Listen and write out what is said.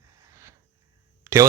ठेव.